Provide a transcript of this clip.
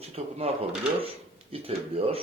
İki topu ne yapabiliyor? İtebiliyor.